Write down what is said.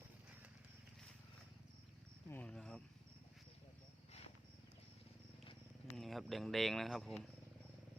นี่นะครับ นี่ครับแดงๆนะครับผม